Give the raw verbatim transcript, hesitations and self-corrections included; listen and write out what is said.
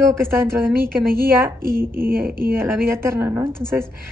Que está dentro de mí, que me guía y, y, y de la vida eterna, ¿no? Entonces,